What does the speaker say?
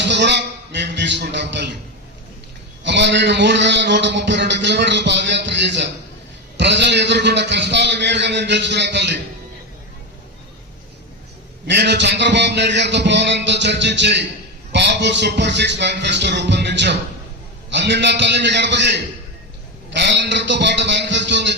కూడా మేము తీసుకుంటాం తల్లి. అమ్మా, నేను 3132 కిలోమీటర్లు పాదయాత్ర చేశాను. ప్రజలు ఎదుర్కొన్న కష్టాలు నేరుగా నేను తెలుసుకున్నా తల్లి. నేను చంద్రబాబు నాయుడు గారితో, పవన్తో చర్చించి బాబు సూపర్ 6 మేనిఫెస్టో రూపొందించాం. అందిందా తల్లి మీ గడపకి? క్యాలెండర్ తో పాటు మేనిఫెస్టో ఉంది.